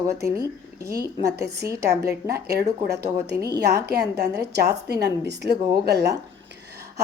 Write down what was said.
ತೊಗೋತೀನಿ. E ಮತ್ತು C ಟ್ಯಾಬ್ಲೆಟ್ನ ಎರಡೂ ಕೂಡ ತೊಗೋತೀನಿ. ಯಾಕೆ ಅಂತಂದರೆ ಜಾಸ್ತಿ ನಾನು ಬಿಸಿಲಿಗೆ ಹೋಗಲ್ಲ.